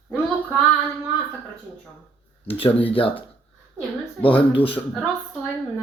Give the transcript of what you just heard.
Ні молока, ні масла, коротше, нічого. Нічого не їдять. Ні, ну це Бог їм душу. Рослинне.